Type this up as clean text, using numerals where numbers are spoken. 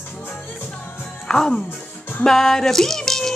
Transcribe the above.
Bada bibi.